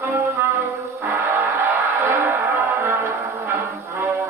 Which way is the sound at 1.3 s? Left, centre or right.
Right.